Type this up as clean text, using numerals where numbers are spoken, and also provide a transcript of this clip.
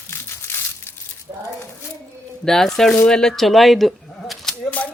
ದಾಸವಾಳ ಹೂವೆಲ್ಲ ಚಲೋ ಇದು.